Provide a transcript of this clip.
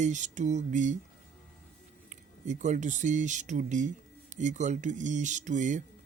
Is to B equal to C is to D equal to E is to F.